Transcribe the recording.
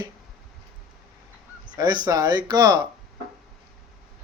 สายๆ ก็